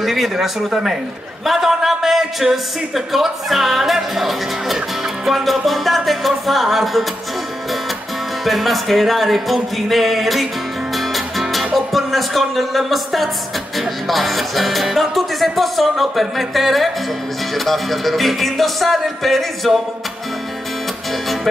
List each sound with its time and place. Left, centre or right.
0.0 s a man's voice: centre
8.5 s a man's voice: centre